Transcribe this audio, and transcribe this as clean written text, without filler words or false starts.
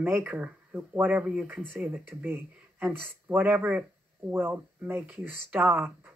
Maker, whatever you conceive it to be, and whatever it will make you stop.